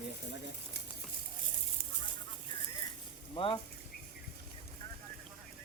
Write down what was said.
मग.